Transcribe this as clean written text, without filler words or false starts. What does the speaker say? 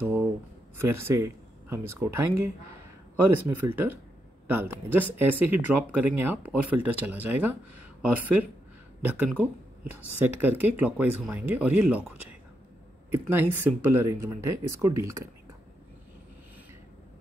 तो फिर से हम इसको उठाएंगे और इसमें फ़िल्टर डाल देंगे। जस्ट ऐसे ही ड्रॉप करेंगे आप और फ़िल्टर चला जाएगा, और फिर ढक्कन को सेट करके क्लॉकवाइज घुमाएंगे और ये लॉक हो जाएगा। इतना ही सिंपल अरेंजमेंट है इसको डील करने का।